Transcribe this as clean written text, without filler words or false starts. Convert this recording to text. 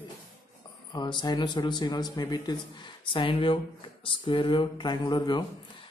Sinusoidal signals, maybe it is sine wave, square wave, triangular wave.